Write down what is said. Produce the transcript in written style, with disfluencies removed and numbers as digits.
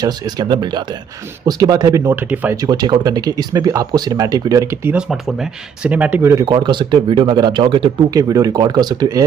इसके अंदर मिल जाते हैं। उसके बाद है अभी Note 30 5G को चेकआउट करने की। इसमें भी आपको सिनेमैटिक वीडियो यानी कि तीनों स्मार्टफोन में cinematic video record कर सकते हो। वीडियो में अगर आप जाओगे तो 2K video record कर सकते हो।